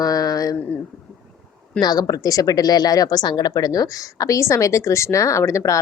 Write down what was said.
നാഗം പ്രത്യക്ഷപ്പെട്ടില്ല. എല്ലാവരും അപ്പോൾ സങ്കടപ്പെടുന്നു. അപ്പോൾ ഈ സമയത്ത് കൃഷ്ണ അവിടുന്ന്.